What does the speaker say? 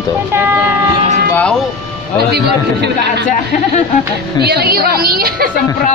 Tuh. Dia masih bau. Masih bau. Buka aja. Iya lagi wanginya. Semprot.